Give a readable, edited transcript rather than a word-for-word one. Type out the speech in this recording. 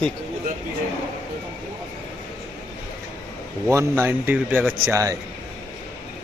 ठीक। 190 रुपया का चाय।